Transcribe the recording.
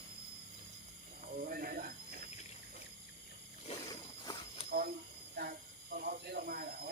เอาไว้ไหนล่ะ ตอนจากตอนเอาเซตออกมาเอาไว้